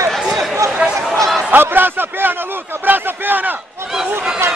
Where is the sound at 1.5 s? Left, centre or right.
Right.